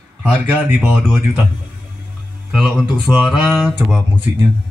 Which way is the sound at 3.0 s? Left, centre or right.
Centre.